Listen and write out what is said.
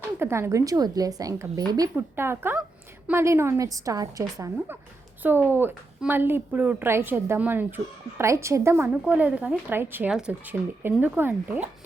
ఇంకా దాని గురించి వదిలేసాను. ఇంకా బేబీ పుట్టాక మళ్ళీ non veg start చేశాను. సో మళ్ళీ ఇప్పుడు ట్రై చేద్దాం అనుకోలేదు, కానీ ట్రై చేయాల్సి వచ్చింది. ఎందుకు అంటే